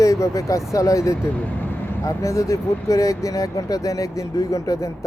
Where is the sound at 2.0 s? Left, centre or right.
Left.